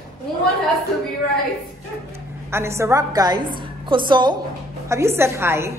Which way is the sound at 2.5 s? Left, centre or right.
Centre.